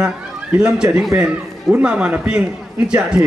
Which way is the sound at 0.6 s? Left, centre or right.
Centre.